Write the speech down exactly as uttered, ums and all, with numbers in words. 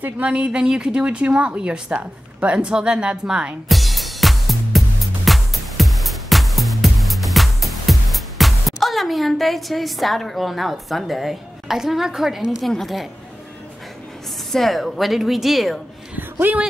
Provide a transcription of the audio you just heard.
Money, then you could do what you want with your stuff. But until then, that's mine. Hola, mi gente. Today's Saturday. Well, now it's Sunday. I didn't record anything all day. So, what did we do? We went